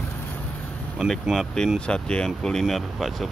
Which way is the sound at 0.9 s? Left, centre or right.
Centre.